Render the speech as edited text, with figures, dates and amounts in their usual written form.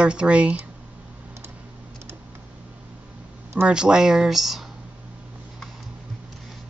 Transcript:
Three. Merge layers.